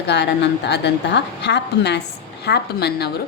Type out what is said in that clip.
ಆದಂತಹ ಹ್ಯಾಪ್ಮನ್ ಅವರು.